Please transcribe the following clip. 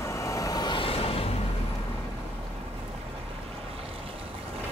(no speech)